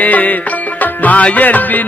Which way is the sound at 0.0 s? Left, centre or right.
Left.